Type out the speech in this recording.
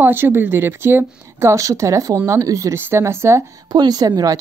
İfaçı bildirib ki, qarşı tərəf ondan üzr istəməsə, polisə müraciət.